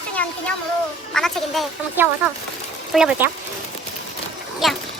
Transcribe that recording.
주년 기념으로 만화책인데 너무 귀여워서 돌려볼게요. 야.